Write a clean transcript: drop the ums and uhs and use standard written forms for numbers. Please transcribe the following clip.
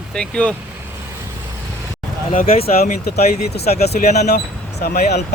Thank you. Hello guys, huminto tayo dito sa gasolina, no? Sa may Alpha.